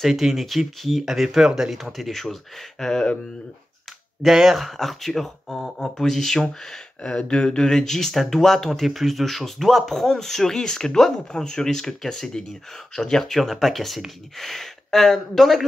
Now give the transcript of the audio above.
Ça a été une équipe qui avait peur d'aller tenter des choses. Derrière Arthur en position de regista doit tenter plus de choses, doit prendre ce risque, doit vous prendre ce risque de casser des lignes. Aujourd'hui, Arthur n'a pas cassé de ligne. Dans la